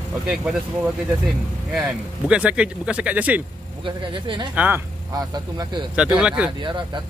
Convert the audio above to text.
Okey, kepada semua warga Jasin kan. Bukan sekat Jasin. Bukan sekat Jasin eh. Satu Melaka. kan? Satu Melaka. Diharap datang.